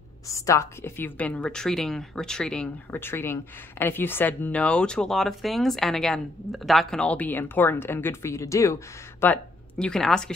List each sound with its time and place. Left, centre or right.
0.3 s a woman's voice: centre